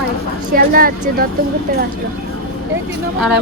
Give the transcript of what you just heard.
শিয়ালদা যাচ্ছে, দত্তপুকুর থেকে আসলো। আর।